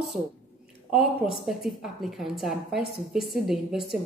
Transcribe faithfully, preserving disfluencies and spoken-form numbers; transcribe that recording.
Also, all prospective applicants are advised to visit the University of